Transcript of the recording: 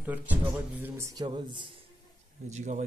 4 GB 128 GB.